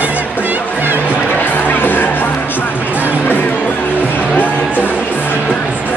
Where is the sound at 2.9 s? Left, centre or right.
Right.